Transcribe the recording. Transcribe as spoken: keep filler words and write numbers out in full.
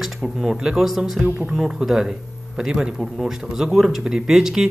Footnote، لکه اوس زموږ سره یو footnote خو دا دی، په دې باندې footnote شته، خو زه ګورم چې په دې page کې.